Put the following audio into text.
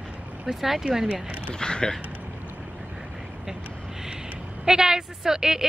What side do you want to be on? Hey guys, so it